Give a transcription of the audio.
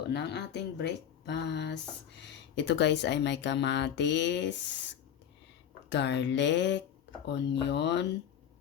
Ng ating breakfast. Ito guys ay may kamatis, garlic, onion,